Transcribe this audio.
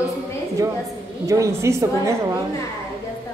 Yo insisto con eso, va.